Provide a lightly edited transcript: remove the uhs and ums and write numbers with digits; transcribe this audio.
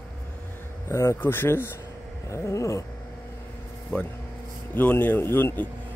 Crushes. I don't know. But you name you.